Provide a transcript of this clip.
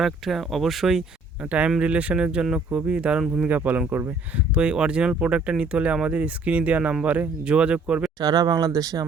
প্রোডাক্টটা অবশ্যই টাইম রিলেশনের জন্য খুবই দারুণ ভূমিকা পালন করবে। তো এই অরিজিনাল প্রোডাক্টটা নিতে হলে আমাদের স্ক্রিনে দেওয়া নাম্বারে যোগাযোগ করবে। সারা বাংলাদেশে।